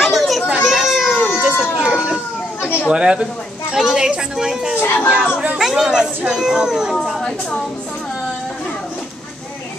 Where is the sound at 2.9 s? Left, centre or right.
Centre.